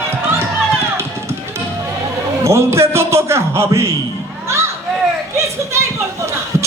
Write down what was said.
বলতে তো তোকে হবেই। না, কিছুতেই বলবো না।